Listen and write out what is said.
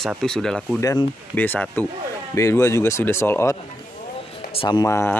1 sudah laku dan B1, B2 juga sudah sold out. Sama.